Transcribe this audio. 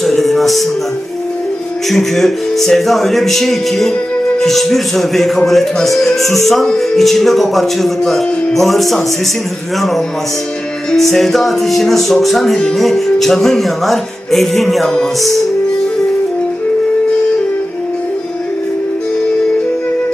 Söyledin aslında. Çünkü sevda öyle bir şey ki hiçbir tövbeyi kabul etmez. Sussan içinde kopar çığlıklar, bağırsan sesini duyan olmaz. Sevda ateşine soksan elini, canın yanar, elin yanmaz.